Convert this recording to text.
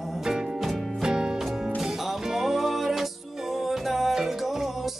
Amor es un algo.